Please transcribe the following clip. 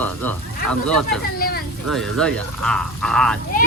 જો આમ જો તમે, જોયો જોયો, આ.